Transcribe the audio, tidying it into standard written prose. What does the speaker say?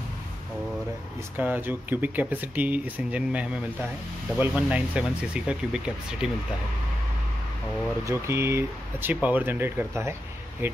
और इसका जो क्यूबिक कैपेसिटी इस इंजन में हमें मिलता है 1197 cc का क्यूबिक कैपेसिटी मिलता है और जो कि अच्छी पावर जनरेट करता है।